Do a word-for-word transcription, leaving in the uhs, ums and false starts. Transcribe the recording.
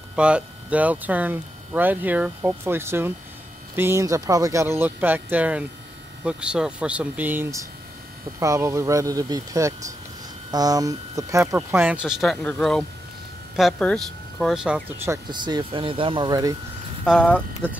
But they'll turn red here hopefully soon. Beans, I probably gotta look back there and look for some beans. They're probably ready to be picked. Um, the pepper plants are starting to grow peppers. Of course, I'll have to check to see if any of them are ready. Uh, the